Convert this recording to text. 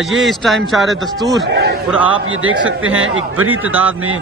ये इस टाइम शार दस्तूर और आप ये देख सकते हैं एक बड़ी तादाद में।